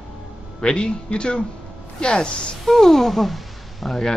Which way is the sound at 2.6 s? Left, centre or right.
Centre.